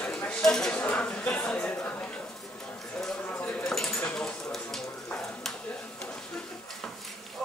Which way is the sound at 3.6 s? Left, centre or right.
Centre.